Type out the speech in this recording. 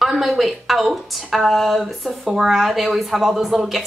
On my way out of Sephora, they always have all those little gift